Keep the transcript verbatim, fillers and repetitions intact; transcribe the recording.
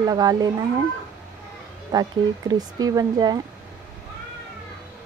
लगा लेना है ताकि क्रिस्पी बन जाए।